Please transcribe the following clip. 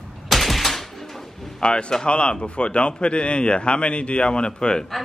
All right, so hold on before, don't put it in yet. How many do you all want to put?